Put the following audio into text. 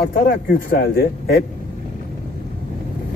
Artarak yükseldi hep.